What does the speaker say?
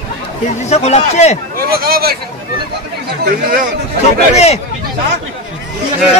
Kg 1 30. 40.